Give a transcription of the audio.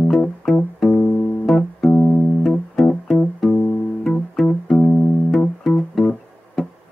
(no speech)